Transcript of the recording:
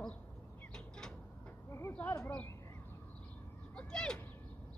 يا أخوي تعرف رب. Okay.